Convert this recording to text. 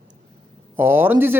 orange.